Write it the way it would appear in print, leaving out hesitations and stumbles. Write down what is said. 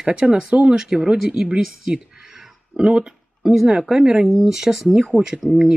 Хотя на солнышке вроде и блестит. Но вот, не знаю, камера сейчас не хочет мне.